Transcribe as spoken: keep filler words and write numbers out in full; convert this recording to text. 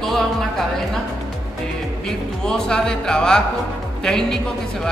Toda una cadena eh, virtuosa de trabajo técnico que se va.